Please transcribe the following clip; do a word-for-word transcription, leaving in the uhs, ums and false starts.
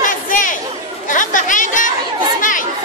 إزاي؟ اهم حاجة تسمعي.